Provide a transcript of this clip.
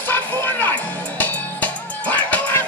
Some more life. I know.